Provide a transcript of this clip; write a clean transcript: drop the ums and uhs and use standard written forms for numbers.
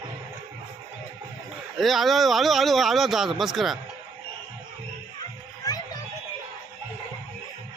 ए, हळू हळू हळू हळू हळू जा, बस करा.